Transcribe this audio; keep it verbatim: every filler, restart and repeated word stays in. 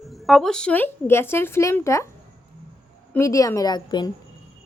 অবশ্যই গ্যাসের ফ্লেমটা মিডিয়ামে রাখবেন।